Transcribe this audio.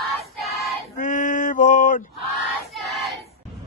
We want.